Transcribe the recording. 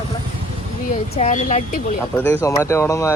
Channel അടിപൊളി. അപ്പോഴത്തേക്ക് സൊമാറ്റോ ഓടുന്ന.